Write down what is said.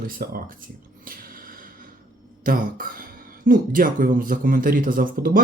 Акції. Так. Ну, дякую вам за коментарі та за вподобайки.